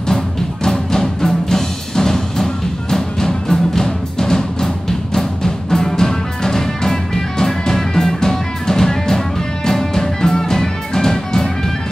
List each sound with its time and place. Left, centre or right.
0.7 s music: centre